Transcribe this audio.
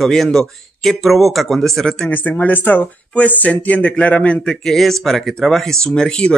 Viendo qué provoca cuando este retén está en mal estado, pues se entiende claramente que es para que trabaje sumergido.